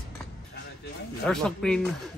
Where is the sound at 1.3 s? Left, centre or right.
Centre.